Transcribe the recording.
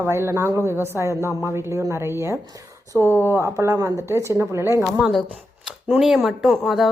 வயலில் நாங்களும் விவசாயம் தான், அம்மா வீட்லேயும் நிறைய. ஸோ அப்போல்லாம் வந்துட்டு சின்ன பிள்ளையில எங்கள் அம்மா அந்த நுனியை மட்டும், அதாவது.